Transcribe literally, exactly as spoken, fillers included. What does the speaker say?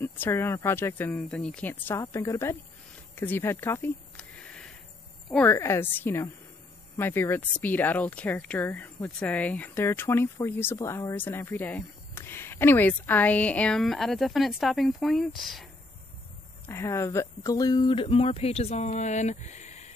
Started on a project and then you can't stop and go to bed because you've had coffee. Or as, you know, my favorite speed adult character would say, there are twenty-four usable hours in every day. Anyways, I am at a definite stopping point. I have glued more pages on.